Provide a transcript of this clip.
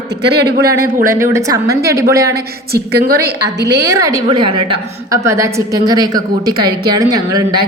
മത്തിക്കറി അടിപൊളിയാണ്, പൂളേന്റെ കൂടെ ചമ്മന്തി അടിപൊളിയാണ്, ചിക്കൻ കറി അതിലേറെ അടിപൊളിയാണ് കേട്ടോ. അപ്പോൾ അതാ ചിക്കൻ കറിയൊക്കെ കൂട്ടി കഴിക്കുകയാണ് ഞങ്ങൾ ഉണ്ടാക്കി.